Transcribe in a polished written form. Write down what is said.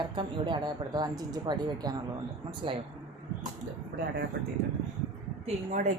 ഇറക്കം ഇവിടെ അടയാളപ്പെടുത്തുക. 5 ഇഞ്ച് പടി വെക്കാനുള്ളതുകൊണ്ട് മനസ്സിലായോ? ഇത് ഇവിടെ അടയാളപ്പെടുത്തിയിട്ടുണ്ട്. ഇത് ഇങ്ങോട്ടേക്ക്.